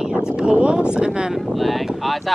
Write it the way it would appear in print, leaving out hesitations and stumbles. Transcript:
It's poles and then Leg, eyes